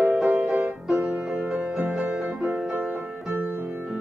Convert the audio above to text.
(no speech)